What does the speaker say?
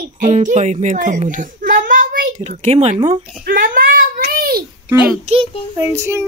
Lalpa i hmel ka hmu duh. Mama, wait. Tiro keiman maw? Mama, wait.